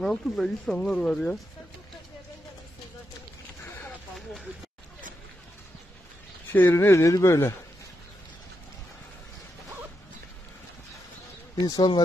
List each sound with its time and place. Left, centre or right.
0.0 s speech: centre
6.5 s speech: left
11.6 s speech: left